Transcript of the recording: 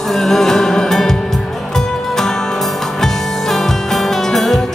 เธอ